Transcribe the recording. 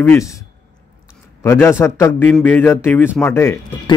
23 પ્રજાસત્તાક દિન 2023 માટે.